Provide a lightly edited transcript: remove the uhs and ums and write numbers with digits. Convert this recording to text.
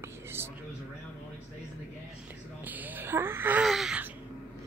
Ball goes around on him, stays in the gas, kicks it off the wall.